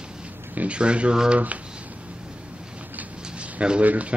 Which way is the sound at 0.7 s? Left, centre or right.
Right.